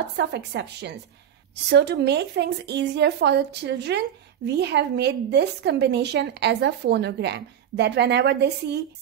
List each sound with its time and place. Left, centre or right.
0.2 s a woman's voice: right